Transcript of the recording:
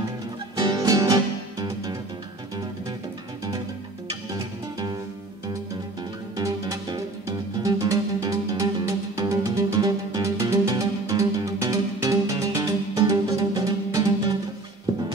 (no speech)